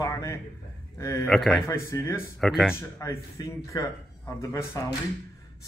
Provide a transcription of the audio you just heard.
Hi-Fi series, which I think are the best sounding.